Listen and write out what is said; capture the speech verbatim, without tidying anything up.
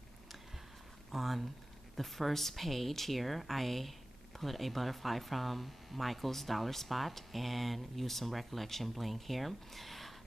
On the first page here, I put a butterfly from Michael's Dollar Spot and used some Recollection Bling here.